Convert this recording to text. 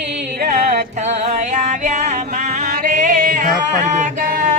તીરથ આવ્યા મારે.